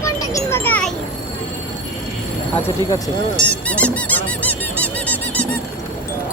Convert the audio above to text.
কোনটা কিনবো গাইস? আচ্ছা, ঠিক আছে।